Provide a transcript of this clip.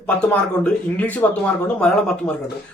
10 മാർക്കുണ്ട്, ഇംഗ്ലീഷ് 10 മാർക്കുണ്ട്, മലയാളം 10 മാർക്കുണ്ട്.